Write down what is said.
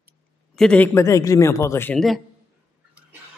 Dedi hikmete girmeyen fazla şimdi.